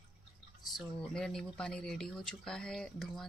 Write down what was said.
सो मेरा नींबू पानी रेडी हो चुका है। धुआं।